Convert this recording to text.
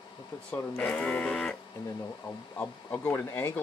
Let that solder melt a little bit, and then I'll go at an angle.